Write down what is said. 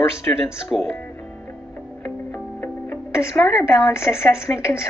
Student's school. The Smarter Balanced Assessment Consortium.